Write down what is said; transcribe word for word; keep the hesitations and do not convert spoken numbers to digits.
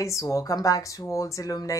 Welcome back to World Illumination.